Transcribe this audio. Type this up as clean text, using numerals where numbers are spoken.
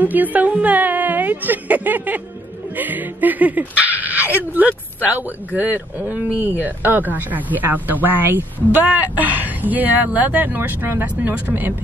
Thank you so much. It looks so good on me. Oh gosh, I gotta get out the way. But yeah, I love that Nordstrom. That's the Nordstrom.